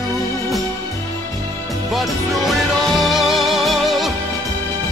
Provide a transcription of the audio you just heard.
But through it all.